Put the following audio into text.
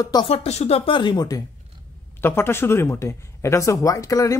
তফাৎটা শুধু আপনার রিমোটে, তফাৎটা শুধু রিমোটে। এটা হচ্ছে হোয়াইট কালার।